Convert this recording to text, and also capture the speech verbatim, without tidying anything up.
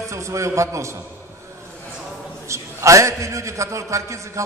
Свое под носом. А эти люди, которые таркинцы.